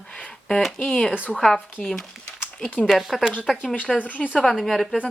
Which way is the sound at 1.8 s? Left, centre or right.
Left.